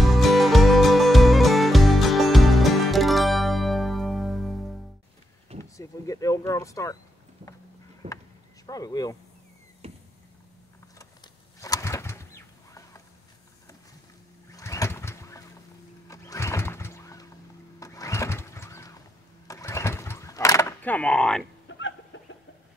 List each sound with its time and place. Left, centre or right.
0.0 s music: centre
5.6 s a sound: centre
8.0 s speech: right
8.6 s speech: centre
9.8 s a sound: right
11.0 s bird: centre
14.5 s vehicle: centre
16.1 s music: centre
19.4 s vehicle: centre
21.6 s chicken: left